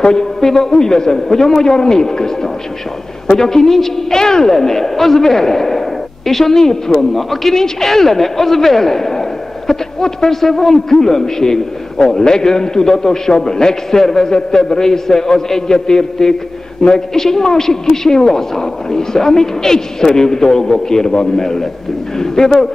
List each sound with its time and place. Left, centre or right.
0.4 s a man's voice: centre
0.7 s a man's voice: left
3.3 s a man's voice: centre
4.1 s a man's voice: left